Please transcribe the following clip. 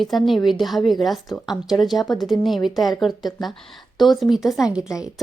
नैवेद्य हा वेगळा असतो. आमच्याकडे ज्या पद्धतीने नैवेद्य तयार करतात ना, तोच मी इथं सांगितला आहे.